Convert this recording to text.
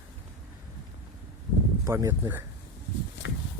Памятных.